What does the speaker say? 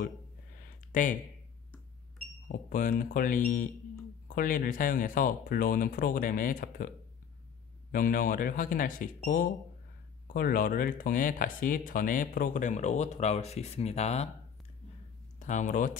때 open callee를 사용해서 불러오는 프로그램의 좌표 명령어를 확인할 수 있고 callr를 통해 다시 전의 프로그램으로 돌아올 수 있습니다. 다음으로.